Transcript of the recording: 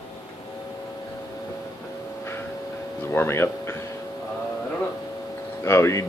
Is it warming up? I don't know. Oh, you